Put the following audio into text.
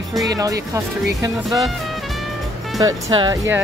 Free and all your Costa Rican and stuff. But yeah,